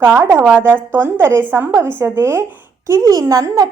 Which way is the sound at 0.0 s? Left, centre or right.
Right.